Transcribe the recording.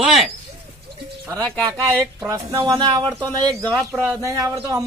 ઓય. અરે કાકા, એક પ્રશ્ન મને આવડતો નહીં, એક જવાબ નહીં આવડતો.